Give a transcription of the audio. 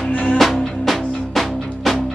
Now.